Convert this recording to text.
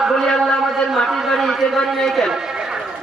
বলি, আল্লাহ আমাদের মাটির বাড়ি ইটের বাড়ি নেই কেন?